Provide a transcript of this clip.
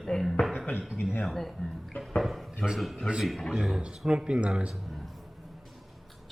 네. 색깔 이쁘긴 해요. 네. 결도 이쁘고. 예, 선홍빛 나면서.